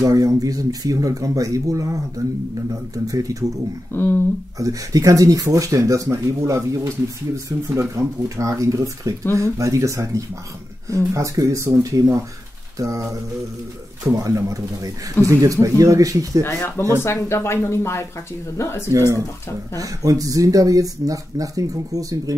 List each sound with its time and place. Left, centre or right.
0.0 s speech: right
3.9 s speech: left
4.6 s speech: right
16.4 s speech: left
18.9 s speech: right
19.8 s speech: right